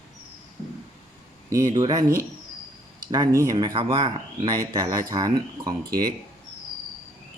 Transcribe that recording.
นี่ดูด้านนี้ ด้านนี้เห็นไหมครับว่าในแต่ละชั้นของเค้ก